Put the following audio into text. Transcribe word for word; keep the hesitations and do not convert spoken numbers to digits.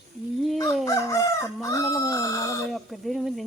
ఈ ఒక్క మండలము నలభై ఒక్క దినిమిది.